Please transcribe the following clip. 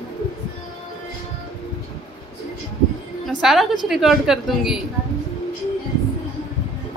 मैं सारा कुछ रिकॉर्ड कर दूंगी।